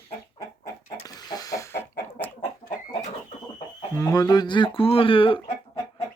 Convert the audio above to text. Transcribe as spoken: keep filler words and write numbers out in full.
Молоді кури.